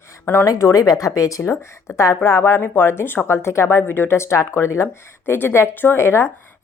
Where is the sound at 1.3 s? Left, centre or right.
Left.